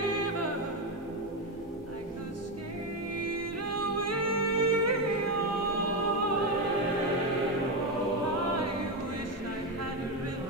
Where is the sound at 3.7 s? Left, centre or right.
Right.